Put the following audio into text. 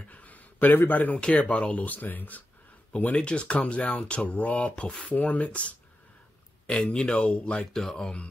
But everybody don't care about all those things. But when it just comes down to raw performance and, you know, like the